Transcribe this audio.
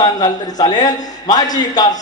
झालं तरी चालेल, माझी कार.